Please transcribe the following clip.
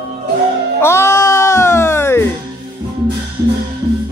Oy!